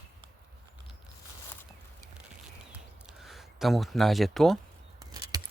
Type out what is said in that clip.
To na razie tu.